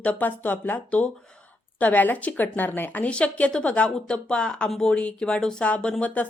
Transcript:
उत्तप्पा असतो आपला तो तव्याला चिकटणार नाही. आणि शक्यतो बघा उत्तप्पा, आंबोळी किंवा डोसा बनवत